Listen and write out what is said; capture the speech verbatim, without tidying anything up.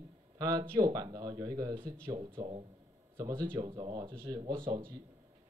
它旧版的哦，有一个是九轴，什么是九轴哦？就是我手机。